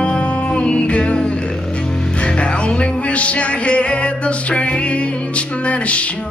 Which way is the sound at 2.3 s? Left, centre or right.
Left.